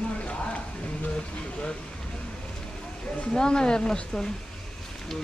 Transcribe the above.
Сюда, наверное, что ли?